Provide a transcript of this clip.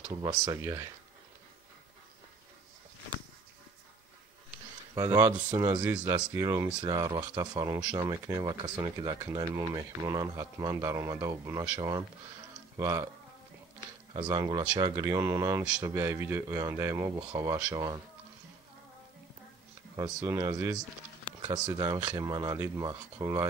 Бастагиай. Ва дӯстони азиз, дастгириро мисли ҳар вақта фаромӯш намекунем ва касоне ки дар канали мо меҳмонанд, ҳатман даромада обуна шаванд ва аз зангулача гирён монанд, чтобы ай видеои ояндаи мо бохабар шаванд. Дӯстони азиз, касе дар ҳамин монолит маъқула.